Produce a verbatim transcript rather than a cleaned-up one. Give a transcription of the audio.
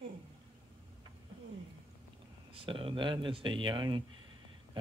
So that is a young.